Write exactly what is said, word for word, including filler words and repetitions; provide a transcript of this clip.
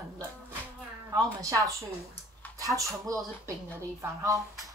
很冷。然后我们下去，它全部都是冰的地方，然后。